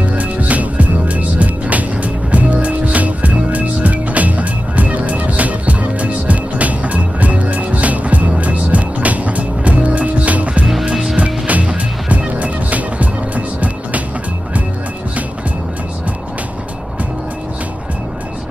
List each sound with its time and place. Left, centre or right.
0.2 s music: right